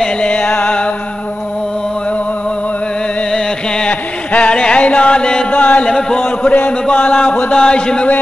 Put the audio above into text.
Ere heyla le dalim por kurem bala خداش.